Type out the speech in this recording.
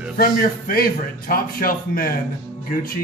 From your favorite top shelf men, Gucci.